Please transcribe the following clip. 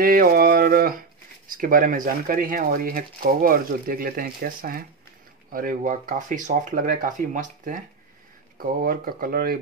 और इसके बारे में जानकारी है। और ये है कवर, जो देख लेते हैं कैसा है। अरे वाह, काफ़ी सॉफ्ट लग रहा है, काफ़ी मस्त है। कवर का कलर।